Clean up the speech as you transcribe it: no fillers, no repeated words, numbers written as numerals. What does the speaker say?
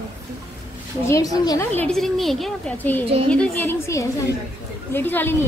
Gents ring है ना, ladies ring नहीं है क्या यहाँ पे? अच्छा ये तो इयरिंग्स ही है, लेडीज वाली नहीं है।